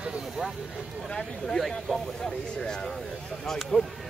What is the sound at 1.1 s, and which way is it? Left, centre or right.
Speech, centre.